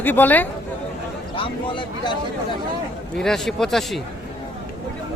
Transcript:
কি বলে? 82, 85।